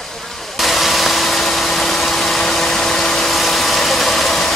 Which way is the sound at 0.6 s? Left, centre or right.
Centre.